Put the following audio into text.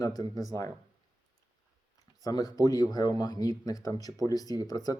Не знаю, самих полів геомагнітних там чи полюсів. І про це.